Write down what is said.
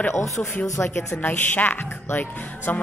But it also feels like it's a nice shack, like someone.